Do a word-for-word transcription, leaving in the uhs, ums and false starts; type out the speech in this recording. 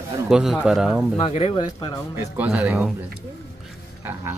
Cosas para hombres. McGregor es para hombres. Es cosa de hombres. Ajá.